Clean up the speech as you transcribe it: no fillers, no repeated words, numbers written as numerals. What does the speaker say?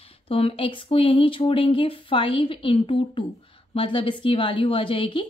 तो हम x को यहीं छोड़ेंगे, 5 इंटू 2 मतलब इसकी वैल्यू आ जाएगी।